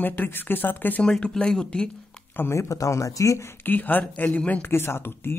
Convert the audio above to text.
Matrix के साथ कैसे मल्टीप्लाई होती है, हमें पता होना चाहिए कि हर एलिमेंट के साथ होती है।